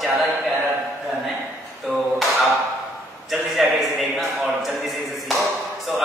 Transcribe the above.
ज़्यादा ही प्यारा गाना है, तो आप जल्दी से जाके इसे देखना और जल्दी से इसे सीखो। सो।